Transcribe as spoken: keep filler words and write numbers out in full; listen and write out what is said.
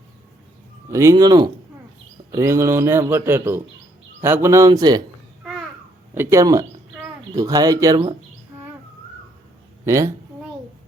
રીંગણું, રીંગણું ને બટેટું શાક બનાવવાનું છે અત્યારમાં? તું ખાય અત્યારમાં? હે? નહીં.